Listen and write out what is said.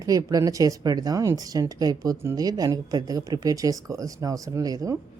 ఎప్పుడన్నా చేసి పెడదాం, ఇన్స్టెంట్గా అయిపోతుంది. దానికి పెద్దగా ప్రిపేర్ చేసుకోవాల్సిన అవసరం లేదు.